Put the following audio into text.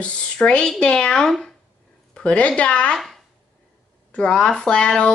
Straight down, put a dot, draw a flat